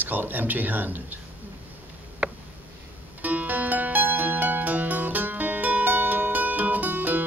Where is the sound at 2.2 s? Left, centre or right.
Right.